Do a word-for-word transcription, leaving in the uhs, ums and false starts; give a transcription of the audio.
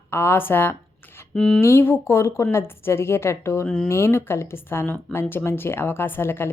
ఆశ, నీవు కోరుకున్నది జరిగేటట్టు నేను కల్పిస్తాను. మంచి మంచి అవకాశాలు కల్పి.